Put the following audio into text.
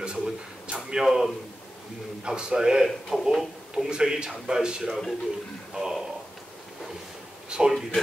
그래서 그 장면 박사의 하고 동생이 장발 씨라고 서울미대.